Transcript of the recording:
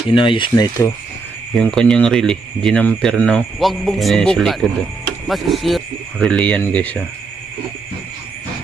Inayos na ito. Yung kanyang relay, jinumper na oh. Huwag mong Yan sa subukan. likod oh. Masisira. Relay yan guys oh.